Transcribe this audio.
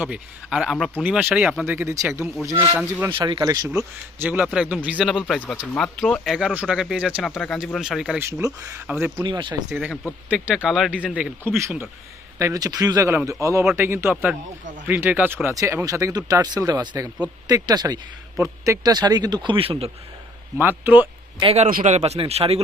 হবে। আর আমরা পূর্ণিমা শাড়ি আপনাদেরকে দিচ্ছি একদম অরিজিনাল কাঞ্চিপুরম শাড়ির কালেকশনগুলো, যেগুলো আপনারা একদম রিজনেবল প্রাইস পাচ্ছেন। মাত্র 1100 টাকায় পেয়ে যাচ্ছেন আপনারা কাঞ্চিপুরম শাড়ির কালেকশনগুলো আমাদের পূর্ণিমা শাড়ি থেকে। দেখেন প্রত্যেকটা কালার ডিজাইন দেখেন খুবই সুন্দর। তাই হচ্ছে ফিরোজা কালার মধ্যে অল ওভারটাই কিন্তু আপনার প্রিন্টের কাজ করা আছে এবং সাথে কিন্তু টার্সেল দেওয়া আছে। দেখেন প্রত্যেকটা শাড়ি কিন্তু খুবই সুন্দর। মাত্র 1100 টাকায় পাচ্ছেন। দেখেন শাড়িগুলো।